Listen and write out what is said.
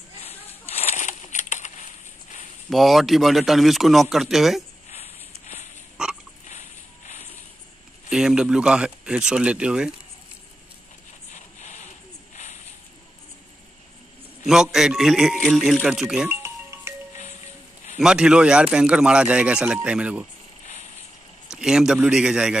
बहुत ही बढ़िया तनवीर को नॉक करते हुए, AMW का हेडशॉट लेते हुए नॉक हिल कर चुके हैं। मत हिलो यार, पैंकर मारा जाएगा ऐसा लगता है मेरे को। AMW देके जाएगा।